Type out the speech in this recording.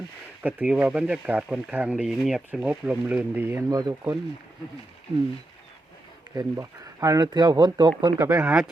ก็ถือว่าบรรยากาศค่อนข้างดี เงียบสงบร่มรื่นดี เห็นบ่ทุกคน เห็นบ่ หันละเทื่อฝนตกเพิ่นก็ไปหา